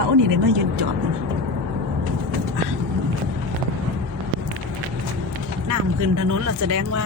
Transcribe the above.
โอ้ นี่ได้มายืนจอบอยู่นะ น้ำขึ้นถนนแล้วแสดงว่า